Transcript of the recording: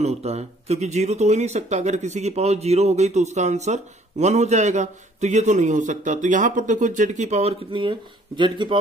होता है, क्योंकि जीरो तो हो ही नहीं सकता। अगर किसी की पावर जीरो हो गई तो उसका आंसर 1 हो जाएगा, तो ये तो नहीं हो सकता। तो यहां पर देखो z की पावर कितनी है, z की पावर।